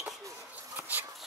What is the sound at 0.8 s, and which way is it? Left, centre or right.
Insect, right.